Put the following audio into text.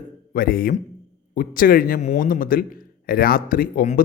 വരെയും ഉച്ചകഴിഞ്ഞ് 3 മുതൽ രാത്രി 9.